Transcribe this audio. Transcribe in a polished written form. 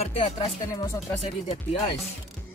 Parte de atrás tenemos otra serie de actividades.